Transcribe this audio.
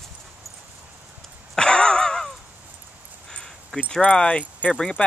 Good try. Here, bring it back.